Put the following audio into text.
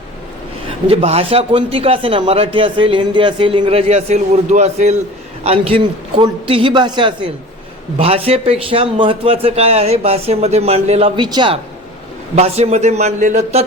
म्हणजे भाषा कोणती का असेना, मराठी असेल, हिंदी असेल, इंग्रजी असेल, उर्दू असेल, आणखीन कोणतीही भाषा असेल, भाषेपेक्षा महत्त्वाचं काय आहे? भाषेमध्ये मांडलेला विचार, भाषेमध्ये मांडलेलं तत्व.